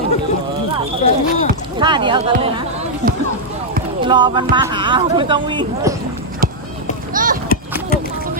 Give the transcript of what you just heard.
ท่าเดียวกันเลยนะ รอมันมาหาไม่ต้องวิ่ง